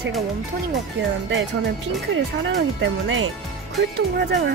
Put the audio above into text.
제가 웜 톤인 것 같긴 한데 저는 핑크를 사랑하기 때문에 쿨 톤 화장을.